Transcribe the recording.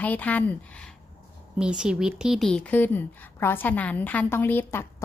ให้ท่าน มีชีวิตที่ดีขึ้น เพราะฉะนั้นท่านต้องรีบตัก